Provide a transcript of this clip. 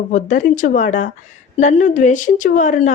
ఉద్ధరించువాడా, నన్ను ద్వేషించువారు నా